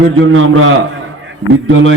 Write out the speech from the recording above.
জন্য আমরা বিদ্যালয়।